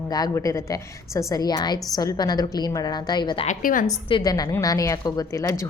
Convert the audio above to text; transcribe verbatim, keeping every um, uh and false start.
ಹಂಗಾಗ್ಬಿಟ್ಟಿರುತ್ತೆ. So ಸರಿ ಆಯಿತು, ಸ್ವಲ್ಪನಾದರೂ clean ಮಾಡೋಣ ಅಂತ. ಇವತ್ತು ಆ್ಯಕ್ಟಿವ್ ಅನಿಸ್ತಿದ್ದೆ ನನಗೆ, ನಾನೇ ಯಾಕೋ ಗೊತ್ತಿಲ್ಲ.